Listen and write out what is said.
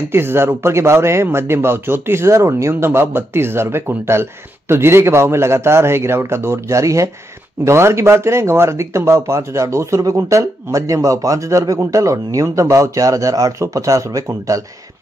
35,000 ऊपर के भाव रहे हैं, मध्यम भाव 34,000 और न्यूनतम भाव 32,000 रुपए कुंटल। तो जीरे के भाव में लगातार है गिरावट का दौर जारी है। गंवार की बात करें, गंवार अधिकतम भाव 5,200 रुपए कुंटल, मध्यम भाव 5,000 रुपए कुंटल और न्यूनतम भाव 4,850 रुपए कुंटल।